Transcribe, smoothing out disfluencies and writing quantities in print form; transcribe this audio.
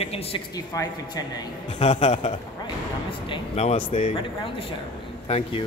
Chicken 65 in Chennai. All right, namaste. Namaste. Right around the shower. Thank you.